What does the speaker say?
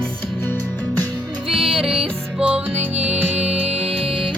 Віри сповнені.